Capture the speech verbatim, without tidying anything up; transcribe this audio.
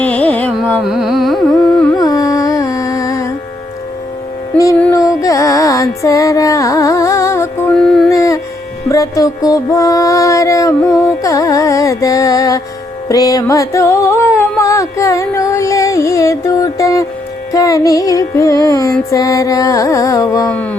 ఏమమ్మా నిన్నుగాంచరాకున్న బ్రతుకు భారము కాదా, ప్రేమతో మా కనుల ఎదుట కనిపించరావమ్మా.